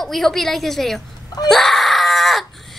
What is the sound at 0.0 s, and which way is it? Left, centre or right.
A woman's voice, centre.